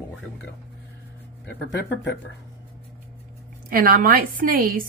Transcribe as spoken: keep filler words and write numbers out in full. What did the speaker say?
More. Here we go. Pepper, pepper, pepper. And I might sneeze.